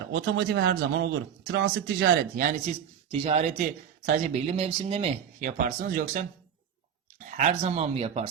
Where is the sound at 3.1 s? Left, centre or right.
Right.